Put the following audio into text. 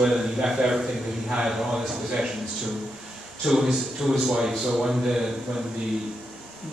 And he left everything that he had, all his possessions, to his wife. So when the